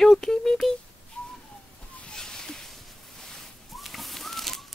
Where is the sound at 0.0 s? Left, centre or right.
Centre.